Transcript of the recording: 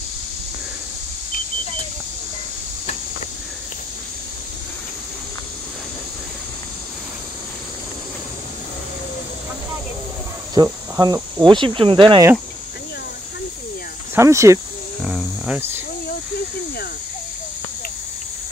저 한 50쯤 되나요? 아니요, 30요. 30? 네. 알았어. 아니요, 70요.